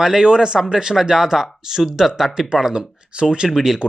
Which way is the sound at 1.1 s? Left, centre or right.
Centre.